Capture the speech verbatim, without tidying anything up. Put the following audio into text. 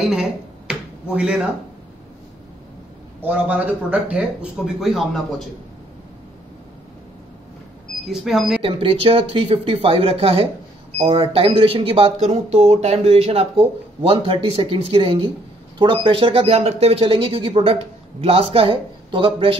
है वो हिले ना और हमारा जो प्रोडक्ट है उसको भी कोई हार्म ना पहुंचे। इसमें हमने टेम्परेचर तीन सौ पचपन रखा है और टाइम ड्यूरेशन की बात करूं तो टाइम ड्यूरेशन आपको एक सौ तीस सेकंड्स की रहेंगी। थोड़ा प्रेशर का ध्यान रखते हुए चलेंगे क्योंकि प्रोडक्ट ग्लास का है, तो अगर प्रेशर